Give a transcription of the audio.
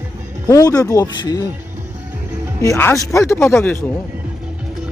보호대도 없이 이 아스팔트 바닥에서.